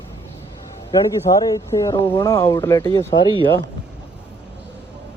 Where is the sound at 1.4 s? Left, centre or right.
Centre.